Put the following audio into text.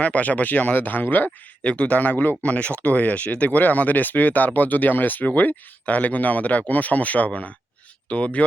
পাশাপাশি আমাদের ধানগুলো একটু দানাগুলো মানে শক্ত হয়ে আসে। এতে করে আমাদের স্প্রে, তারপর যদি আমরা স্প্রে করি তাহলে কিন্তু আমাদের আর কোনো সমস্যা হবে না। তো।